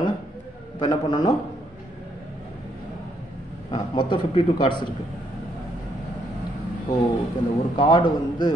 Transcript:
இப்போ என்ன பண்ணணும்? மொத்தம் 52 கார்ட்ஸ் இருக்குது. ஓ, இந்த ஒரு கார்டு வந்து.